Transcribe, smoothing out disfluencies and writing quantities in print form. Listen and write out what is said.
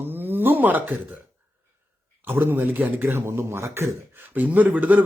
ഒന്നും മറക്കരുത്. അവിടുന്ന് നൽകിയ അനുഗ്രഹം ഒന്നും മറക്കരുത്. അപ്പൊ ഇന്നൊരു വിടുതൽ.